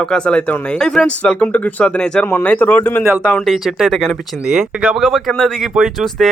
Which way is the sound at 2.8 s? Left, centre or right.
Left.